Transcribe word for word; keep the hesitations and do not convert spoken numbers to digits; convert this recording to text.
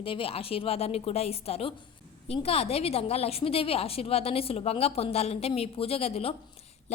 దేవి ఆశీర్వాదాన్ని కూడా ఇస్తారు. ఇంకా అదేవిధంగా లక్ష్మీదేవి ఆశీర్వాదాన్ని సులభంగా పొందాలంటే మీ పూజ గదిలో.